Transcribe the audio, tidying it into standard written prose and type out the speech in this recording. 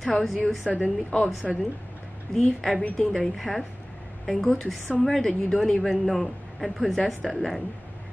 Tells you suddenly, all of a sudden, leave everything that you have and go to somewhere that you don't even know and possess that land.